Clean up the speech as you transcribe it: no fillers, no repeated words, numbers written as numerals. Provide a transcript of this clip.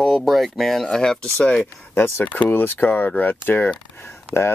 Whole break, man. I have to say, that's the coolest card right there.